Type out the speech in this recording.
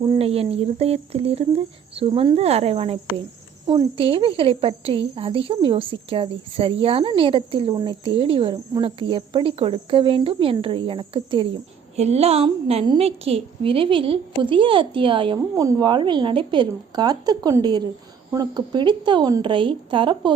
உன்னை என் இருதயத்திலிருந்து சுமந்து அரவணைப்பேன். உன் தேவைகளை பற்றி அதிகம் யோசிக்காதே. சரியான நேரத்தில் உன்னை தேடி வரும். உனக்கு எப்படி கொடுக்க வேண்டும் என்று எனக்கு தெரியும். எல்லாம் நன்மைக்கே. விரைவில் புதிய அத்தியாயம் உன் வாழ்வில் நடைபெறும். காத்து கொண்டிரு. உனக்கு பிடித்த ஒன்றை தரப்போ.